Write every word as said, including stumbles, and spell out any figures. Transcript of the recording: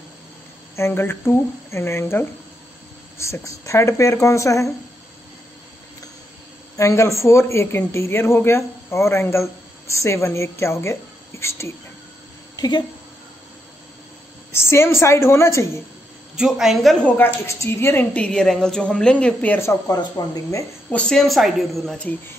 angle two and angle six. Third pair कौन सा है? एंगल फोर एक इंटीरियर हो गया और एंगल सेवन एक क्या हो गया? एक्सटीरियर। ठीक है, सेम साइड होना चाहिए। जो एंगल होगा exterior interior angle जो हम लेंगे pairs of corresponding में, वो सेम साइडेड होना चाहिए।